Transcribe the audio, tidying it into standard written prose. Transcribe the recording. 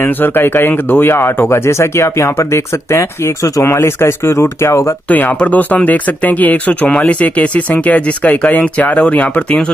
Answer का इकाई अंक 2 या 8 होगा। जैसा कि आप यहाँ पर देख सकते हैं कि 144 का स्क्वायर रूट क्या होगा, तो यहाँ पर दोस्तों हम देख सकते हैं कि 144 एक ऐसी संख्या है जिसका इकाई अंक 4 है और यहाँ पर तीन